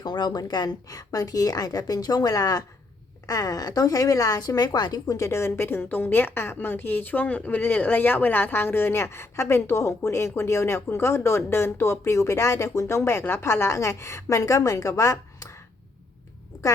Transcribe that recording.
ของเราเหมือนกัน บางทีอาจจะเป็นช่วงเวลา ต้องใช้เวลาใช่ไหมกว่าที่คุณจะเดินไปถึงตรงเนี้ยอ่ะบางทีช่วงระยะเวลาทางเดินเนี่ย ถ้าเป็นตัวของคุณเองคนเดียวเนี่ย คุณก็โดนเดินตัวปลิวไปได้ แต่คุณต้องแบกรับภาระไง มันก็เหมือนกับว่า